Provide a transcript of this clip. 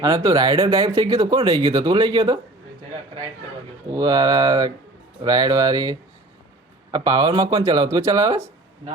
અને તું રાઈડર ગાયબ થઈ ગયું તો કોણ રહી ગયું? તો તું લઈ ગયો તો? જરાક રાઈડ કરવા ગયો. તું આ રાઈડ વાળી, આ પાવરમાં કોણ ચલાવ? તું ચલાવસ?